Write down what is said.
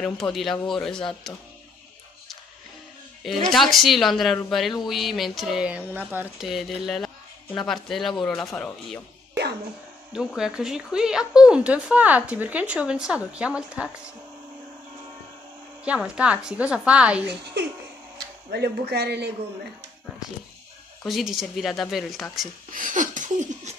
Un po' di lavoro, esatto. Il taxi lo andrà a rubare lui, mentre una parte del lavoro la farò io. Andiamo. Dunque, eccoci qui. Appunto, infatti, perché non ci avevo pensato. Chiama il taxi. Chiama il taxi, cosa fai? Voglio bucare le gomme. Ah, sì. Così ti servirà davvero il taxi. Appunto.